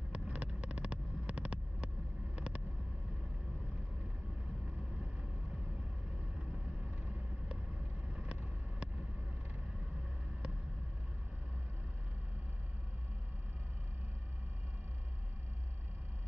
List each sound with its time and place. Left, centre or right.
0.1 s vehicle: right
6.8 s vehicle: right